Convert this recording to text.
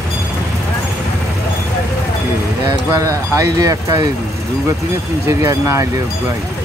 একবার হাইলে একটা দুগো তিনে 300 না হাইলে।